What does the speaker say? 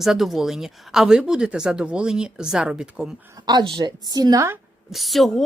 Задоволені, а ви будете задоволені заробітком. Адже ціна всього.